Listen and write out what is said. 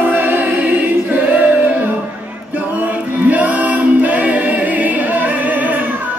Angel, young man.